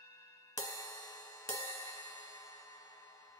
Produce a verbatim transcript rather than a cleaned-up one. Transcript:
(no speech)